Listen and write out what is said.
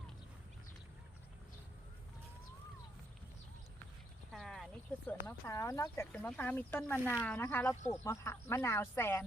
ค่ะนี่คือสวนมะพร้าวนอกจากสวนมะพร้าวมีต้นมะนาวนะคะ เราปลูกมะพร้าวมะนาวแซม